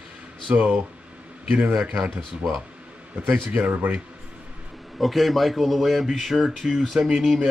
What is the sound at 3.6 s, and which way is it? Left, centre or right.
Speech, right.